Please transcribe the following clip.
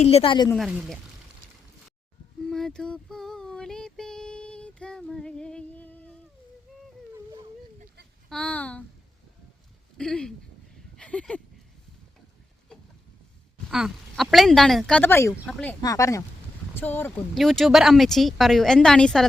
ഇല്ല, തലയൊന്നും കറങ്ങില്ല. മധുപോലെ പെയ്ത മഴയേ. ആ ആ അപ്പളെന്താണ് കഥ പറയൂ. ആ പറഞ്ഞോ. ചോർക്കുന്ന്. യൂട്യൂബർ അമ്മച്ചി പറയൂ, എന്താണ് ഈ സ്ഥലം?